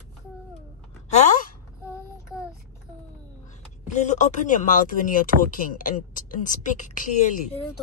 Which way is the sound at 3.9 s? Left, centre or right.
Left.